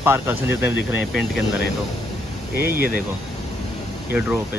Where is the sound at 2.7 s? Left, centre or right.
Left.